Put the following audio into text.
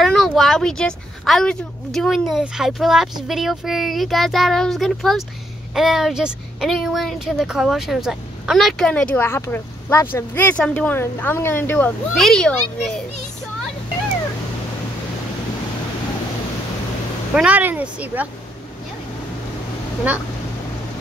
I don't know why I was doing this hyperlapse video for you guys that I was gonna post, and then we went into the car wash and I was like, I'm not gonna do a hyperlapse of this. I'm gonna do a video of this. We're not in the sea, bro. Yeah, we are. We're not.